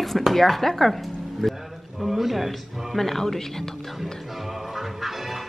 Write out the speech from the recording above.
Ik vind die erg lekker. Mijn moeder, mijn ouders, let op tante.